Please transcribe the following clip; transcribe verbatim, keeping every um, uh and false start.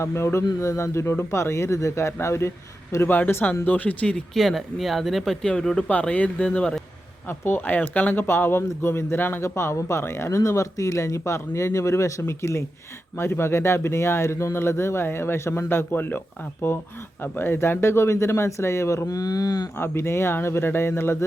അമ്മയോടും നന്ദുവിനോടും പറയരുത്, കാരണം അവർ ഒരുപാട് സന്തോഷിച്ചിരിക്കുകയാണ്, ഇനി അതിനെപ്പറ്റി അവരോട് പറയരുതെന്ന് പറയും. അപ്പോൾ അയാൾക്കാണെങ്കിൽ പാവം, ഗോവിന്ദനാണെങ്കിൽ പാവം പറയാനും നിവർത്തിയില്ല. ഇനി പറഞ്ഞു കഴിഞ്ഞാൽ ഇവർ വിഷമിക്കില്ലേ, മരുമകന്റെ അഭിനയമായിരുന്നു എന്നുള്ളത് വിഷമമുണ്ടാക്കുമല്ലോ. അപ്പോൾ അപ്പോൾ ഏതാണ്ട് ഗോവിന്ദന് മനസ്സിലായി വെറും അഭിനയമാണ് ഇവരുടെ എന്നുള്ളത്.